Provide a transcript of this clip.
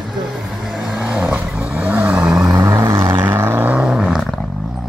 (no speech)